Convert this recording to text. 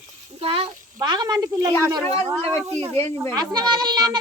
ఇంకా బాగా మంది పిల్లలు ఉన్నారు. ఆసనవాదులు.